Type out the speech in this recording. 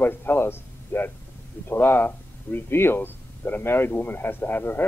Rabbis tell us that the Torah reveals that a married woman has to have her hair.